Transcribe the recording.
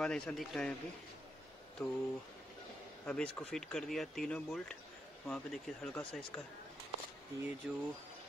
बाद ऐसा दिख रहा है अभी। तो अभी इसको फिट कर दिया तीनों बोल्ट। वहाँ पे देखिए हल्का सा इसका ये जो।